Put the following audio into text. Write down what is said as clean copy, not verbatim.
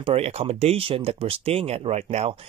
Temporary accommodation that we're staying at right now.